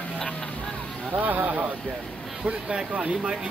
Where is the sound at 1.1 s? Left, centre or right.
Right.